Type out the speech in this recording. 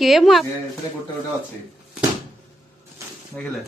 ମୁଁ ଏଥିରେ ଗୋଟେ ଗୋଟେ ଅଛି, ଦେଖିଲେ।